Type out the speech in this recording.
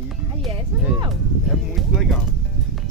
Aí é, Samuel? É muito legal.